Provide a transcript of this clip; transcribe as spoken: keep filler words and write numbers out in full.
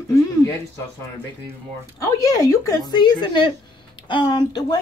Put spaghetti sauce on it, make it even more. Oh yeah, you can season it um the way.